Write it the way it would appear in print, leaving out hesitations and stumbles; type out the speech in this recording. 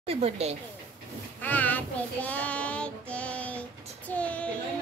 Happy birthday. Happy birthday to.